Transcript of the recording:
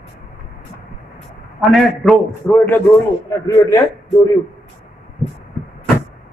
અને draw, draw એટલે દોરવું અને ડ્રુ એટલે દોર્યું.